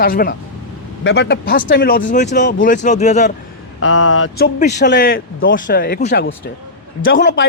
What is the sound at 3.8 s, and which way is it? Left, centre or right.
Speech, left.